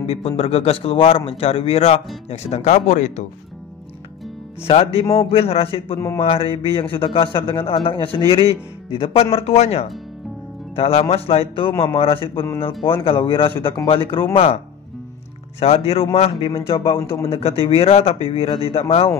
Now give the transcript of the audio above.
Bi pun bergegas keluar mencari Wira yang sedang kabur itu. Saat di mobil, Rasid pun memarahi Bi yang sudah kasar dengan anaknya sendiri di depan mertuanya. Tak lama setelah itu, Mama Rasid pun menelpon kalau Wira sudah kembali ke rumah. Saat di rumah, Bi mencoba untuk mendekati Wira, tapi Wira tidak mau.